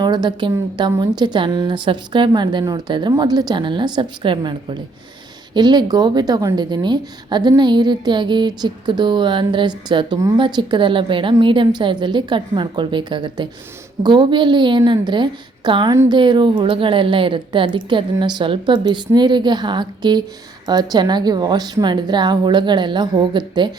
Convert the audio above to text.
ನೋಡೋದಕ್ಕಿಂತ ಮುಂಚೆ ಚಾನಲ್ನ ಸಬ್ಸ್ಕ್ರೈಬ್ ಮಾಡದೆ ನೋಡ್ತಾ ಇದ್ದರೆ ಮೊದಲು ಚಾನಲ್ನ ಸಬ್ಸ್ಕ್ರೈಬ್ ಮಾಡ್ಕೊಳ್ಳಿ. ಇಲ್ಲಿ ಗೋಬಿ ತೊಗೊಂಡಿದ್ದೀನಿ. ಅದನ್ನು ಈ ರೀತಿಯಾಗಿ ಚಿಕ್ಕದು, ಅಂದರೆ ತುಂಬ ಚಿಕ್ಕದೆಲ್ಲ ಬೇಡ, ಮೀಡಿಯಮ್ ಸೈಜಲ್ಲಿ ಕಟ್ ಮಾಡ್ಕೊಳ್ಬೇಕಾಗತ್ತೆ. ಗೋಬಿಯಲ್ಲಿ ಏನಂದರೆ ಕಾಣದೇ ಇರೋ ಹುಳುಗಳೆಲ್ಲ ಇರುತ್ತೆ. ಅದಕ್ಕೆ ಅದನ್ನು ಸ್ವಲ್ಪ ಬಿಸಿನೀರಿಗೆ ಹಾಕಿ ಚೆನ್ನಾಗಿ ವಾಶ್ ಮಾಡಿದರೆ ಆ ಹುಳುಗಳೆಲ್ಲ ಹೋಗುತ್ತೆ.